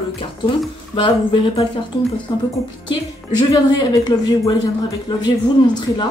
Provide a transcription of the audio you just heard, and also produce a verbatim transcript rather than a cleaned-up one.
Le carton, bah vous verrez pas le carton parce que c'est un peu compliqué. Je viendrai avec l'objet ou elle viendra avec l'objet, vous le montrer là.